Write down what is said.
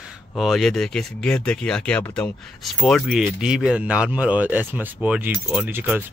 और ये देखिए इसकी गियर देखिए, क्या बताऊँ, स्पोर्ट भी है, डी भी है नॉर्मल और एस में स्पोर्ट जी, और नीचे का।